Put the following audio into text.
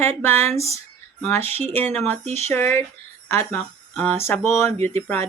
Headbands, mga Shein na mga t-shirt, at mga sabon, beauty products.